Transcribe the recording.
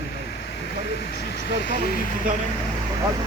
Yukarıya bir kişi çıkartalım bir iki tane. Hadi.